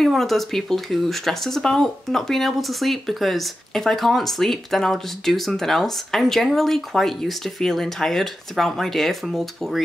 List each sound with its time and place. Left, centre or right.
0.0 s speech: centre